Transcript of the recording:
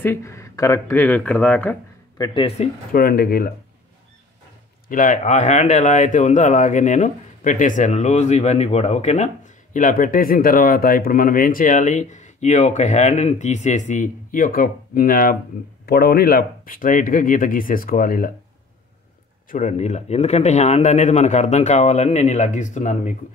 కరెక్ట్గా ఇక్కడ దాకా పెట్టేసి చూడండి, ఇలా ఇలా ఆ హ్యాండ్ ఎలా అయితే ఉందో అలాగే నేను పెట్టేశాను, లూజ్ ఇవన్నీ కూడా. ఓకేనా? ఇలా పెట్టేసిన తర్వాత ఇప్పుడు మనం ఏం చేయాలి, ఈ యొక్క హ్యాండ్ని తీసేసి ఈ యొక్క పొడవుని ఇలా స్ట్రైట్గా గీత గీసేసుకోవాలి. ఇలా చూడండి, ఇలా, ఎందుకంటే హ్యాండ్ అనేది మనకు అర్థం కావాలని నేను ఇలా గీస్తున్నాను మీకు.